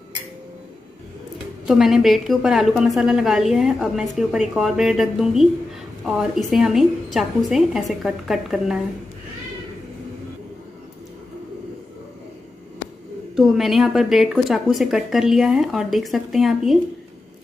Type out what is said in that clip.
तो मैंने ब्रेड के ऊपर आलू का मसाला लगा लिया है। अब मैं इसके ऊपर एक और ब्रेड रख दूंगी और इसे हमें चाकू से ऐसे कट करना है। तो मैंने यहाँ पर ब्रेड को चाकू से कट कर लिया है और देख सकते हैं आप ये।